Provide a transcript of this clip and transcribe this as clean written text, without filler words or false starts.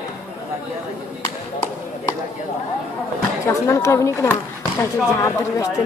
Jaffna club नी कना, ताकि झाड़।